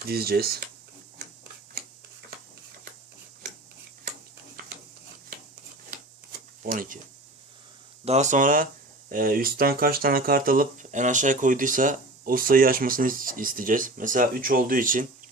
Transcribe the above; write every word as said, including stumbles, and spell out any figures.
Dizeceğiz. on iki. Daha sonra e, üstten kaç tane kart alıp en aşağıya koyduysa o sayıyı aşmasını isteyeceğiz. Mesela üç olduğu için.